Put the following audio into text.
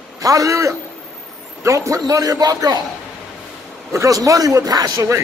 Hallelujah. Don't put money above God, because money will pass away.